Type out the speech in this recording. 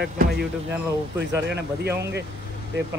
Back to my YouTube channel. Hope تسیں سارے جنے ودھیا ہووو گے تے۔